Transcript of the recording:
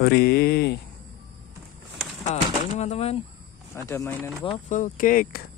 Hore. Apa ini teman-teman? Ada mainan waffle cake.